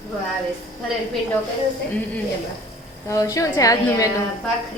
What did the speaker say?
આવે છે. ભરેલ ભીંડો કર્યો છે એમાં. તો શું છે આજનું મેનુ? ભાખરી.